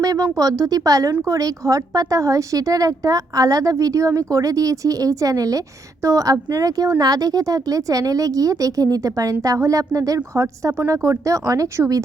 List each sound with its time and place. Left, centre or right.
0.0 s a woman's voice: right